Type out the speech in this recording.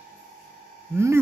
Nu.